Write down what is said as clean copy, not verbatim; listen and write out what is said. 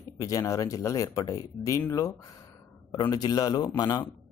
విజయనగరం జిల్లాలు ఏర్పడ్డాయి. దీనిలో రెండు జిల్లాలు మన